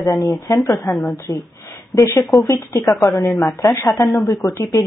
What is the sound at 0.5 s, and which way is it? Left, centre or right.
Speech, left.